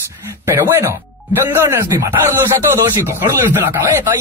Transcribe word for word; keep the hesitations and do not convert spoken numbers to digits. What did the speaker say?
Pero bueno, dan ganas de matarlos a todos y cogerlos de la cabeza.